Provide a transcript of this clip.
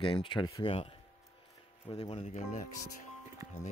Game to try to figure out where they wanted to go next. And they